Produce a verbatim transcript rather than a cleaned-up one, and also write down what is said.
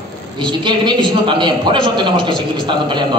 Y si quieres bien y si no también. Por eso tenemos que seguir estando peleando.